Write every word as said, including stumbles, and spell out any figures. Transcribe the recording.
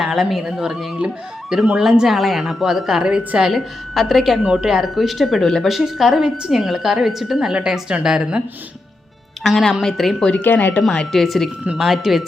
ചാള മീനെന്ന് പറഞ്ഞെങ്കിലും ഇതൊരു മുള്ളൻ ചാളയാണ്. അപ്പോൾ അത് കറി വെച്ചാൽ അത്രയ്ക്ക് അങ്ങോട്ട് ആർക്കും ഇഷ്ടപ്പെടില്ല. പക്ഷേ കറി വെച്ച് ഞങ്ങൾ കറി വെച്ചിട്ട് നല്ല ടേസ്റ്റ് ഉണ്ടായിരുന്നു. അങ്ങനെ അമ്മ ഇത്രയും പൊരിക്കാനായിട്ട് മാറ്റി വെച്ചിരിക്കുന്നു മാറ്റി വെച്ച്.